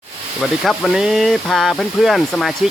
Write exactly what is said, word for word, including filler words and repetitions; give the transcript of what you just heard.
สวัสดีครับวันนี้พาเพื่อนๆสมาชิก